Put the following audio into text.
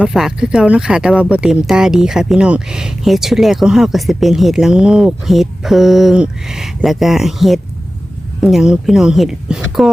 มาฝากคือเก่านะคะแต่ว่าบ่เต็มตาดีค่ะพี่น้องเห็ดชุดแรกของเฮาก็สิเป็นเห็ดละโงกเห็ดเพิง แล้วก็เห็ด หยังพี่น้องเห็ดกอ